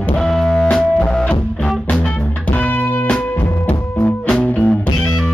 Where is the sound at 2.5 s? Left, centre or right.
Left.